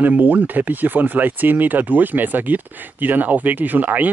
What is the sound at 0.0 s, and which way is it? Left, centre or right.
Speech, right.